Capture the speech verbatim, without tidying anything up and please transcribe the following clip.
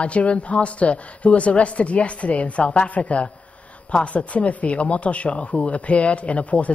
Nigerian pastor who was arrested yesterday in South Africa. Pastor Timothy Omotosho, who appeared in a Port.